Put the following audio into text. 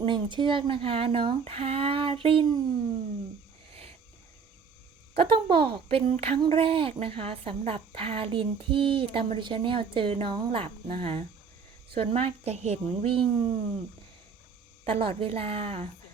หนึ่งเชือกนะคะ น้องทาริน ก็ต้องบอกเป็นครั้งแรกนะคะสำหรับทารินที่ตามมาดู Channel เจอน้องหลับนะคะ ส่วนมากจะเห็นวิ่ง ตลอดเวลา